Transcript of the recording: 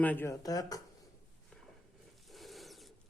Медіатек.